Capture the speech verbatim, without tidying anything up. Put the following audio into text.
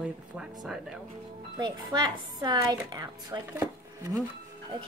Lay the flat side down. Lay it flat side out like that. Mm-hmm. Okay.